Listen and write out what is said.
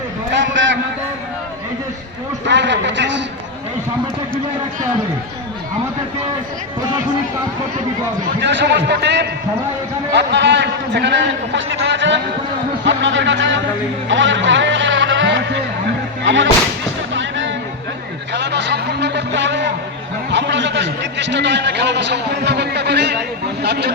Come back. এই যে post 2025। এই সামনেটা ক্লিয়ার রাখতে হবে, আমাদেরকে প্রশাসনিক কাজ করতে দিতে হবে। যে সমস্ত টিম সবাই এখানে আপনারা এখানে উপস্থিত হয়েছেন, আপনাদের কাছে আমাদের করজোড়ে অনুরোধ, আমাদের নির্দিষ্ট টাইমে খেলাটা সম্পূর্ণ করতে হবে। আমরা যাতে নির্দিষ্ট টাইমে খেলাটা সম্পূর্ণ করতে পারি, তার জন্য।